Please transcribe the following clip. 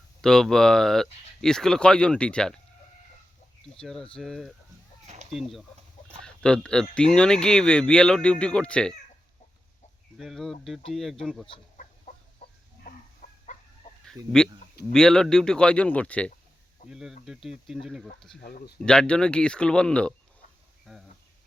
তো স্কুলে কয়জন টিচার? টিচার আছে তিনজন। তো তিনজনে কি বিএলও ডিউটি করছে? বিএলও ডিউটি একজন করছে। বিএলও ডিউটি কয়জন করছে? বিএলওর ডিউটি তিনজনই করতেছে। যার জন্য কি স্কুল বন্ধ? হ্যাঁ।